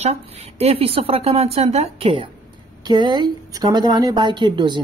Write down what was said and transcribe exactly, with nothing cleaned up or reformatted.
F ی سفرەکەمان چەندە؟ K یە. K چونکە ئەمە دەمانەوێت بای K بدۆزین.